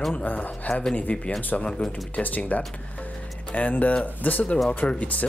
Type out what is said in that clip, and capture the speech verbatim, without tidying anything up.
I don't uh, have any V P N, so I'm not going to be testing that. And uh, this is the router itself.